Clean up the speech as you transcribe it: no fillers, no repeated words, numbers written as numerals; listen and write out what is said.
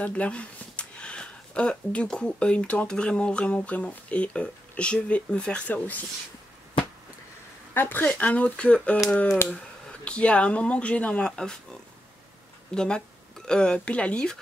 Là. Du coup, il me tente vraiment, vraiment, vraiment. Et je vais me faire ça aussi. Après, un autre qui a un moment que j'ai dans ma pile à livres.